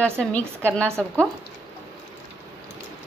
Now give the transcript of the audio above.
तरह से मिक्स करना सबको।